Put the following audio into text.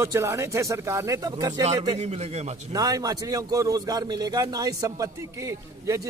चलाने थे सरकार ने तब कर्जे लेते। नहीं मिलेगा हिमाचली, ना हिमाचलियों को रोजगार मिलेगा, ना ही संपत्ति की ये।